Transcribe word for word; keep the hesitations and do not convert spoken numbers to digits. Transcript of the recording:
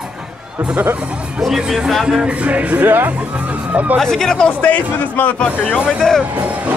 Did you get me inside there? Yeah. I, I should get up on stage with this motherfucker. You want me to?